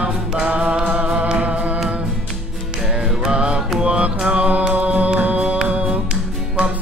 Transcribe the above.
ຳບາກ ແຕ່ວ່າພວກເຮົາ ຄວາມ